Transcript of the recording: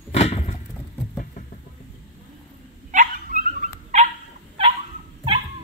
(no speech)